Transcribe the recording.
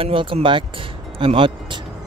And welcome back. I'm out.